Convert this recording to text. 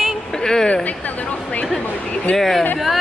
Yeah. Like the little flame emoji. Yeah.